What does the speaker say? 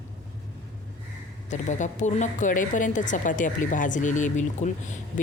तर बघा, पूर्ण कडेपर्यंत चपाती आपली भाजलेली आहे बिलकुल.